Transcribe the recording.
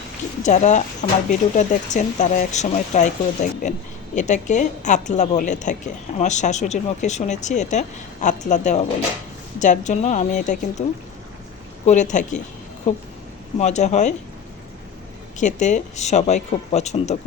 যারা আমার ভিডিওটা দেখছেন তারা একসময় ট্রাই করে দেখবেন। এটাকে আতলা বলে থাকে। আমার শাশুড়ির মুখে শুনেছি এটা আতলা দেওয়া বলে, যার জন্য আমি এটা কিন্তু করে থাকি। খুব মজা হয় খেতে, সবাই খুব পছন্দ করে।